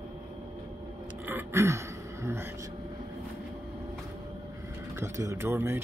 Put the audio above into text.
Alright. Got the other door made.